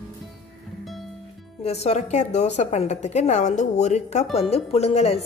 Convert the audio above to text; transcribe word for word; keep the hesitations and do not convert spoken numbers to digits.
இந்த சொரைக்காய் தோசை பண்ணுறதுக்கு நான் வந்து ஒரு கப் வந்து புழுங்கல் அரிசி.